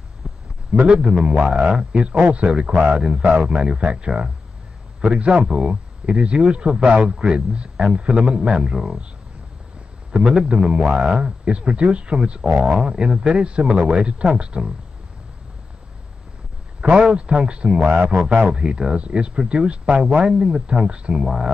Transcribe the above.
Molybdenum wire is also required in valve manufacture. For example, it is used for valve grids and filament mandrels. The molybdenum wire is produced from its ore in a very similar way to tungsten. Coiled tungsten wire for valve heaters is produced by winding the tungsten wire